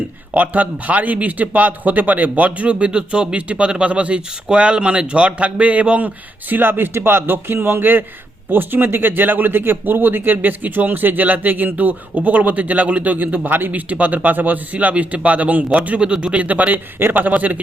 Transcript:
অর্থাৎ ভারী বৃষ্টিপাত হতে পারে। বজ্র বিদ্যুৎ সহ বৃষ্টিপাতের পাশাপাশি স্কোয়াল মানে ঝড় থাকবে এবং শিলা বৃষ্টিপাত দক্ষিণবঙ্গের পশ্চিমের দিকের জেলাগুলি থেকে পূর্ব দিকের বেশ কিছু অংশের জেলাতে কিন্তু উপকূলবর্তী জেলাগুলিতেও কিন্তু ভারী বৃষ্টিপাতের পাশাপাশি শিলা বৃষ্টিপাত এবং বজ্রবিদ্যুৎ জুটে যেতে পারে। এর পাশাপাশি।